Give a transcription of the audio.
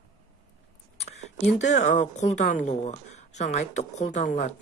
Енді қолданылуы. Жаңа айттық, қолданылатын.